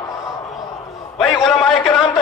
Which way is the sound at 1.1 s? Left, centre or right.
Centre.